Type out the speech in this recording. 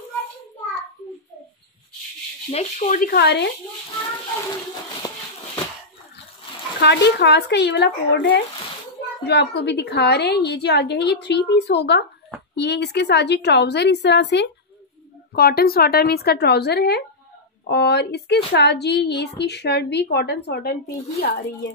Next code दिखा रहे हैं, खाड़ी खास का ये वाला कोड है जो आपको भी दिखा रहे हैं। ये जी आ गया है, ये 3 पीस होगा। ये इसके साथ जी ट्राउज़र इस तरह से कॉटन सॉटन में इसका ट्राउज़र है और इसके साथ जी ये इसकी शर्ट भी कॉटन सॉटन पे ही आ रही है।